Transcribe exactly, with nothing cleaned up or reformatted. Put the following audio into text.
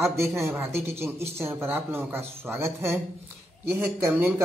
आप देख रहे हैं भारती टीचिंग, इस चैनल पर आप लोगों का स्वागत है। यह है कैमलिन का।